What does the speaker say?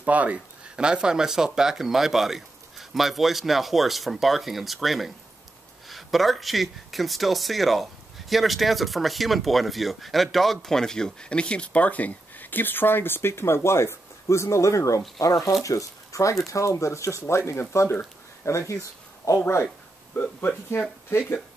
Body, and I find myself back in my body, my voice now hoarse from barking and screaming. But Archie can still see it all. He understands it from a human point of view and a dog point of view, and he keeps barking, keeps trying to speak to my wife, who's in the living room, on her haunches, trying to tell him that it's just lightning and thunder, and that he's all right, but he can't take it.